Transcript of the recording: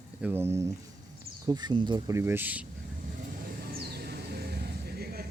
এবং খুব সুন্দর পরিবেশ।